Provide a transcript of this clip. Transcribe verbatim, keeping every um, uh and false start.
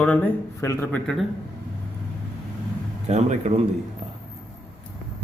చూడండి, ఫిల్టర్ పెట్టాడు. కెమెరా ఇక్కడ ఉంది.